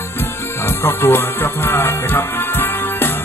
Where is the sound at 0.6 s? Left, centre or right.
Left.